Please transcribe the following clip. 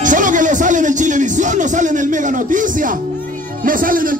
Solo que no sale en el Chilevisión, no sale en el Mega Noticia, no sale en el